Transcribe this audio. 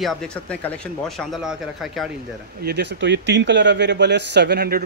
ये आप देख सकते हैं कलेक्शन बहुत शानदार लगा के रखा है, क्या डील दे रहे हैं? ये देख सकते हो, ये 3 कलर अवेलेबल है, 700।